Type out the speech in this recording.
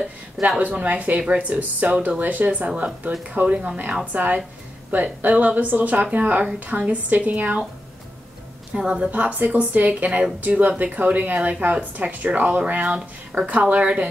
But that was one of my favorites. It was so delicious. I love the coating on the outside. But I love this little Shopkin, how her tongue is sticking out. I love the popsicle stick, and I do love the coating. I like how it's textured all around, or colored, and